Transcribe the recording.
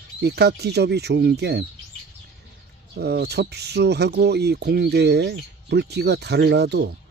이 깎기접이 좋은 게 접수하고 이 공대의 굵기가 달라도